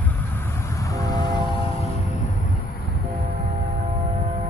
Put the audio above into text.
(no speech)